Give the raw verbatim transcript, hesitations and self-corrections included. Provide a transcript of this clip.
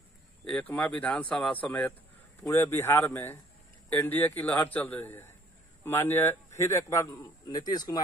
एकमा विधानसभा समेत पूरे बिहार में एनडीए की लहर चल रही है। माननीय फिर एक बार नीतीश कुमार।